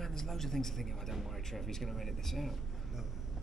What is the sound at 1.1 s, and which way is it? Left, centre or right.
Speech, centre.